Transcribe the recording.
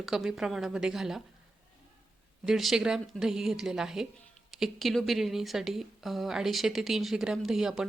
कमी प्रमाणामध्ये घाला. 150 ग्रॅम दही घेतलेलं आहे. 1 किलो बिर्याणीसाठी 250 ते 300 ग्रॅम दही आपण.